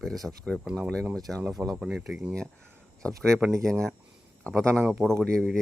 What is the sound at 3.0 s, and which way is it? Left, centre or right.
Speech, centre.